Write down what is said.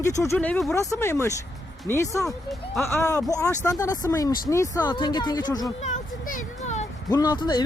Çocuğun evi burası mıymış? Nisa. Aa, bu ağaçtan da nasıl mıymış? Nisa, tenge tenge çocuğun. Bunun altında evi var. Bunun altında evi.